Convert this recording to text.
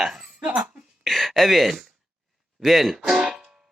এ বিয়েন, বিয়েন।